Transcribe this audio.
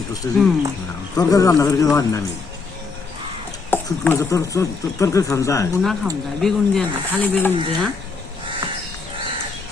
তরকারি রান্না করে কিন্তু জানি না আমি। শুটকি মাছের তরকারি খান যায়। বোনা খাওয়া যায়, বেগুন দিয়ে না, খালি বেগুন দিয়ে। হ্যাঁ।